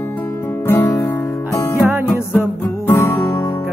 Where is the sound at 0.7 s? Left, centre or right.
Left.